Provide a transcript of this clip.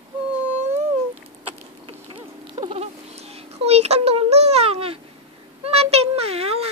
คุยกันรู้เรื่องอ่ะ มันเป็นหมาอะไร